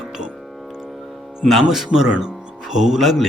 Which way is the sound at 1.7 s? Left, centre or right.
Centre.